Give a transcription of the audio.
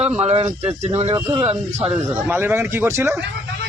মালের তৃণমূলের কথা আমি ছাড়িয়ে দিয়েছিলাম। মালের বাগান কি করছিল?